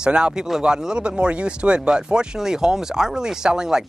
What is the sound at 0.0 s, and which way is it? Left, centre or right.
Speech, centre.